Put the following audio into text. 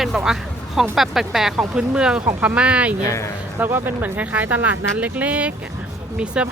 เป็นแบบว่าของแบบแปลกๆของพื้นเมืองของพม่าอย่างเงี้ยแล้วก็เป็นเหมือนคล้ายๆ ตลาดนั้นเล็กๆอะมีเสื้อ